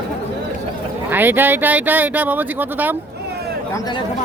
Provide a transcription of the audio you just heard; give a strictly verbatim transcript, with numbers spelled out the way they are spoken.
আর এটা এটা এটা এটা বাবাজি কত দাম?